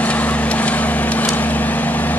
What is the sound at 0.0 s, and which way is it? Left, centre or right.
Vehicle, left.